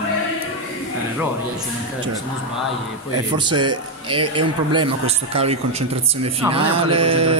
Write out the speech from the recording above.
Per errori, ci mancherebbe, sono sbagli. Poi... Forse è un problema questo calo di concentrazione finale. No, non è un calo di concentrazione.